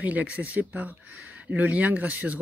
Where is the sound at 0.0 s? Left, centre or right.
Right.